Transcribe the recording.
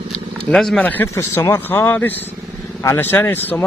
لازم أنا اخف السمار خالص علشان السمار.